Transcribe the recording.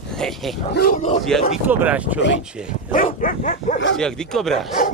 Jsi jak dikobraz, člověče. Jsi jak dikobraz.